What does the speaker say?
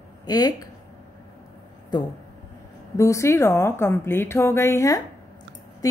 1, 2। दूसरी रो कंप्लीट हो गई है।